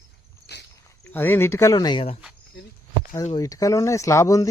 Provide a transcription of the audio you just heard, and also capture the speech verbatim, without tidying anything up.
అదేంది, ఇటుకలు ఉన్నాయి కదా, అదిగో ఇటుకలు ఉన్నాయి, స్లాబ్ ఉంది.